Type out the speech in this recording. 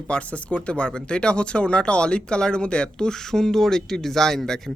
Purchase করতে পারবেন। তো এটা হচ্ছে ওনাটা অলিভ কালারের মধ্যে এত সুন্দর একটি ডিজাইন দেখেন।